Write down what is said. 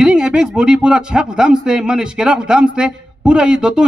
དེ་རིང་ཨེ་པེགས་བོ་ཌི་པུ་ར་ཆག་ལྡམས་ཏེ་མ་ནེ་སྐེ་རགས་ལྡམས་ཏེ་པུ་ར་ཨི་དོ་དོན།